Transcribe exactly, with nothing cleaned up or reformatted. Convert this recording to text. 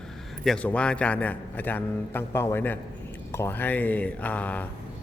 อย่างสมมติว่าอาจารย์เนี่ยอาจารย์ตั้งเป้าไว้เนี่ย ขอให้อ่า